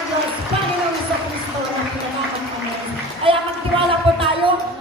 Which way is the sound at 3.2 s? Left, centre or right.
Centre.